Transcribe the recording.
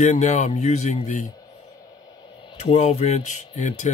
Again, now I'm using the 12-inch antenna.